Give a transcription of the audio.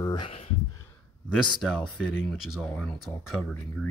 This style fitting, which is all, I know it's all covered in grease.